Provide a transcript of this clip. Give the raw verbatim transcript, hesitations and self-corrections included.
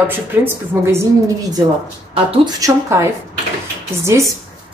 Вообще, в принципе, в магазине не видела. А тут в чем кайф? Здесь